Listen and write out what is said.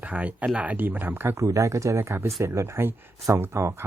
ท้าย add ไลน์ ID มาถามค่าครูได้ก็จะราคาพิเศษลดให้ 2 ต่อครับ